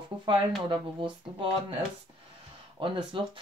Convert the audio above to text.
Aufgefallen oder bewusst geworden ist. Und es wird